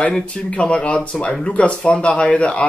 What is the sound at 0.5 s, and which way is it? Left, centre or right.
Speech, left.